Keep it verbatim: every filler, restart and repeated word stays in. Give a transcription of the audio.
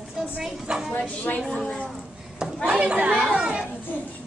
Right, right in the middle. Right in the middle.